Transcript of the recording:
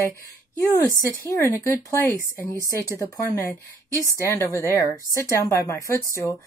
You sit here in a good place, and you say to the poor man, you stand over there, sit down by my footstool.